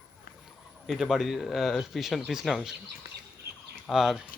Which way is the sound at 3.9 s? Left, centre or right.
Centre.